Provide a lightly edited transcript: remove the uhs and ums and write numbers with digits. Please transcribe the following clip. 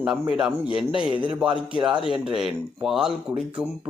நம்மிடம் என்ன எதிர்பார்க்கிறார் என்றேன். பால் குடிக்கும்.